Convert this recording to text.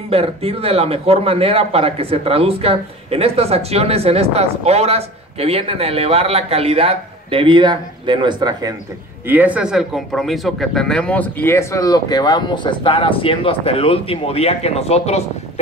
Invertir de la mejor manera para que se traduzca en estas acciones, en estas obras que vienen a elevar la calidad de vida de nuestra gente. Y ese es el compromiso que tenemos y eso es lo que vamos a estar haciendo hasta el último día que nosotros.